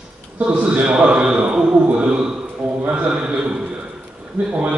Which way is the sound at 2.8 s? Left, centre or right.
Right.